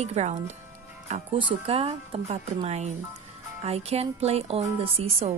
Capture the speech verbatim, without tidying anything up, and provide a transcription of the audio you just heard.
Playground. Aku suka tempat bermain. I can play on the seesaw.